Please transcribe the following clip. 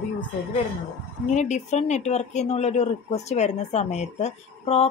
Usage വരുന്നത്. ഇങ്ങനെ different നെറ്റ്വർക്കിൽ നിന്നുള്ളൊരു റിക്വസ്റ്റ് വരുന്ന സമയത്ത്.